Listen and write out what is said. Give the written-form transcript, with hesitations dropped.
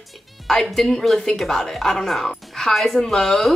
I didn't really think about it. I don't know. Highs and lows.